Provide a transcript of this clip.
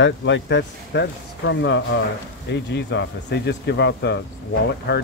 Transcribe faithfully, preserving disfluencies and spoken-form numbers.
That, like that's that's from the uh, A G's office. They just give out the wallet card.